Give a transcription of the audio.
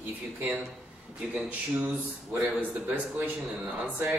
If you can, you can choose whatever is the best question and answer.